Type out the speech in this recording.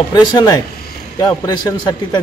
Operation आहे त्या ऑपरेशनसाठी.